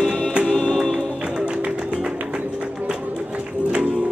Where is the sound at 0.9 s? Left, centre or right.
Right.